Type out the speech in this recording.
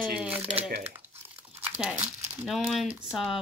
Okay. Okay. No one saw.